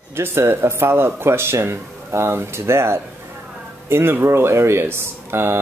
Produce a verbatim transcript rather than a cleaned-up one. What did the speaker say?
Just a, a follow-up question um, to that. In the rural areas, um,